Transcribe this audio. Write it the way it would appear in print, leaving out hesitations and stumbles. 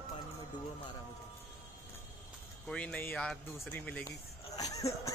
पानी में डुबो मारा मुझे। कोई नहीं यार, दूसरी मिलेगी।